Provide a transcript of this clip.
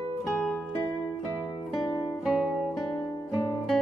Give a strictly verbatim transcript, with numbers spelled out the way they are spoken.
(no speech)